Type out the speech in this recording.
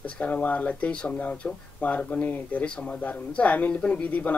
त्यसकारण उहाँहरूलाई त्यही सम्झाउँछौँ। उहाँहरू पनि धेरै समझदार हुनुहुन्छ। हामीले पनि विधि।